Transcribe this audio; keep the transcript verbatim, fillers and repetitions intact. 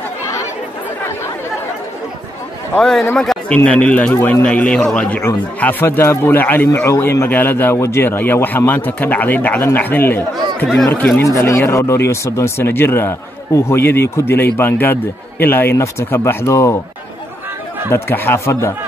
Innaa lilaahi wa innaa ilayhi raajicuun. Xaafadda Buule Cali Macow ee magaalada Wajeer ayaa waxaa maanta ka dhacday dhacdo naxdin leh, kadib markii nin dhallinyar oo dhowr iyo soddon sano jir ah uu hooyadii ku dilay baangad ilaa ay nafta ka baxdo. Dadka xaafadda.